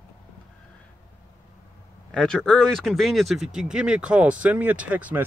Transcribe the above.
At your earliest convenience, if you can give me a call, send me a text message.